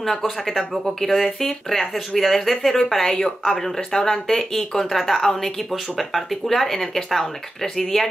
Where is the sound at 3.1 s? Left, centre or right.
Left.